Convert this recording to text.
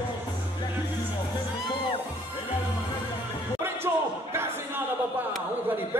Lejísimo, que el alma. Casi nada, papá. Un jaripeo.